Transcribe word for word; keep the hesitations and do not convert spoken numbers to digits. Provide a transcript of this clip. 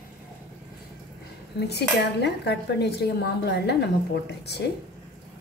Mixie ஜாரில் cut பண்ணி வச்சுருக்க மாம்பழம் எல்லாம் நம்ம போட்டாச்சு.